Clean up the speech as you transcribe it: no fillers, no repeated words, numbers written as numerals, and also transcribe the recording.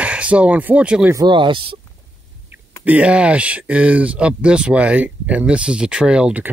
So unfortunately for us, the ash is up this way, and this is the trail to come.